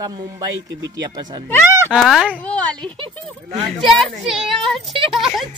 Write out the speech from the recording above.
मुंबई की बिटिया पसंद है। वो वाली।